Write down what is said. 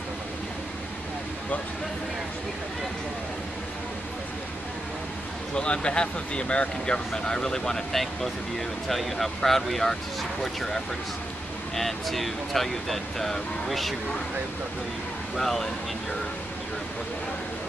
Well, on behalf of the American government, I really want to thank both of you and tell you how proud we are to support your efforts and to tell you that we wish you really well in your important work.